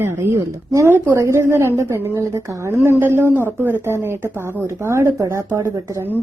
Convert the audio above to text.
അറിയുമല്ലോ. ഞങ്ങൾ പുറകിലിരുന്ന രണ്ട് പെണ്ണുങ്ങൾ ഇത് കാണുന്നുണ്ടല്ലോ എന്ന് ഉറപ്പുവരുത്താനായിട്ട് പാവം ഒരുപാട് പെടാപ്പാട് പെട്ട് രണ്ട്